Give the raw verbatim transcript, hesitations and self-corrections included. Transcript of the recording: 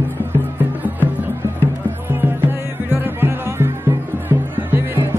ତ ଏନ୍ତା ଏଇ ଭିଡ଼ିଓରେ ବନେ ରହନ୍। ଯିଏ ବି।